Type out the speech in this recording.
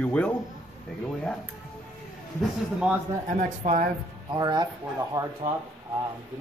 You will take it away, Adam. So this is the Mazda MX-5 RF, or the hardtop. The